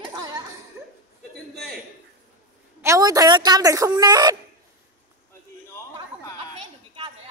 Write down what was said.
Em ơi thầy ơi, cam thầy không nét.